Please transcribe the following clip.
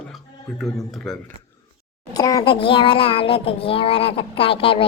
भेटू नंतर डायरेक्ट. मित्रांनो, आता जेवायला आलोय, तर जेवायला आता काय काय.